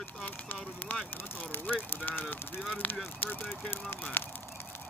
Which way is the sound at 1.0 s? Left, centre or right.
Left.